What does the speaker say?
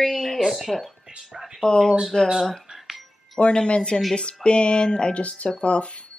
I put all the ornaments in this bin. I just took off.